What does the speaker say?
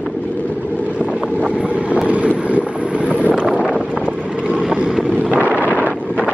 (no speech)